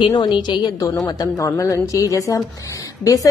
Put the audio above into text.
Thin होनी चाहिए, दोनों मतलब नॉर्मल होनी चाहिए। जैसे हम बेसन।